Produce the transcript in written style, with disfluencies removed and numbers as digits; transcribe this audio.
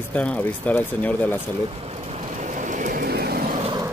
A visitar al Señor de la Salud.